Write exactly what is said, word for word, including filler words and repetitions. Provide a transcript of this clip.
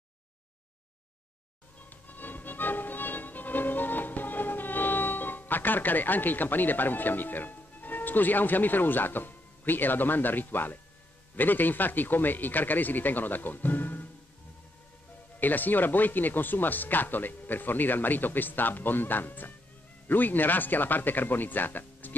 A Carcare anche il campanile pare un fiammifero. Scusi, ha un fiammifero usato. Qui è la domanda rituale. Vedete infatti come i carcaresi li tengono da conto. E la signora Boetti ne consuma scatole per fornire al marito questa abbondanza. Lui ne raschia la parte carbonizzata.